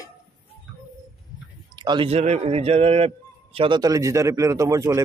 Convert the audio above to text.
Legendary, shout out to legendary player to Mords, walay.